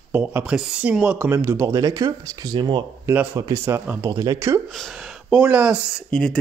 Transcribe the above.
Bon, après 6 mois quand même de bordel à queue, excusez-moi, là faut appeler ça un bordel à queue. Aulas, il était